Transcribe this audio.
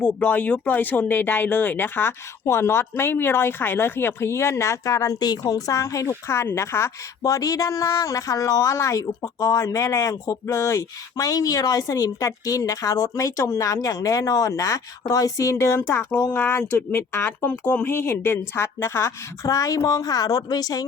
บุบรอยยุบรอยชนใด ๆ เลยนะคะ หัวน็อตไม่มีรอยไขรอยขยับเขยื้อนนะ การันตีโครงสร้างให้ทุกคันนะคะ บอดี้ด้านล่างนะคะล้ออะไหล่อุปกรณ์แม่แรงครบเลย ไม่มีรอยสนิมกัดกินนะคะ รถไม่จมน้ำอย่างแน่นอนนะ รอยซีลเดิมจากโรงงานจุดเม็ดอาร์ตกลมๆ ให้เห็นเด่นชัดนะคะ ใครมองหารถไว้ใช้